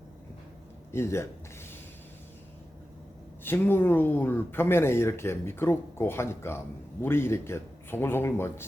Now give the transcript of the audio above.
이제 식물 표면에 이렇게 미끄럽고 하니까 물이 이렇게 송글송글 뭐.